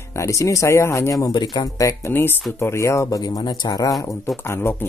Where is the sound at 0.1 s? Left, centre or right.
Left.